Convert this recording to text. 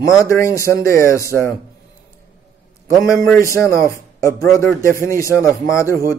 Mothering Sunday as a commemoration of a broader definition of motherhood.